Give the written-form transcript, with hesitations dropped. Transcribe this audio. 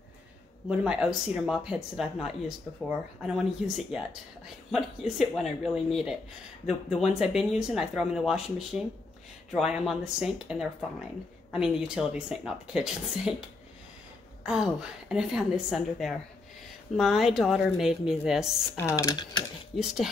One of my O-Cedar mop heads that I've not used before. I don't want to use it yet. I want to use it when I really need it. The ones I've been using, I throw them in the washing machine, dry them on the sink, and they're fine. I mean the utility sink, not the kitchen sink. Oh, and I found this under there. My daughter made me this. It used to